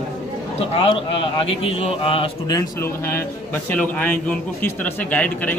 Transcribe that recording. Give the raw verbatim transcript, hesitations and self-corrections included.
तो और आगे की जो स्टूडेंट्स लोग हैं, बच्चे लोग आएंगे, उनको किस तरह से गाइड करेंगे?